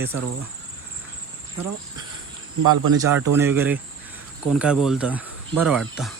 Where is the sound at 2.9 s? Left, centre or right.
Centre.